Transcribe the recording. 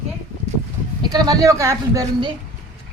ఇక్కడ మళ్ళీ ఒక యాపిల్ బేర్ ఉంది.